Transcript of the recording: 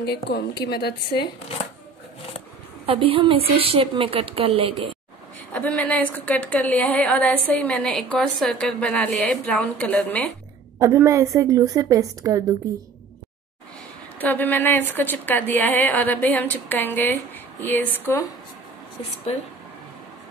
कोम की मदद से। अभी हम इसे शेप में कट कर लेंगे। अभी मैंने इसको कट कर लिया है और ऐसे ही मैंने एक और सर्कल बना लिया है ब्राउन कलर में। अभी मैं इसे ग्लू से पेस्ट कर दूंगी। तो अभी मैंने इसको चिपका दिया है और अभी हम चिपकाएंगे ये इसको इस पर।